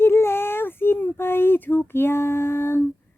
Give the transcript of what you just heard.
สิ้นแล้วสิ้นไปทุกอย่าง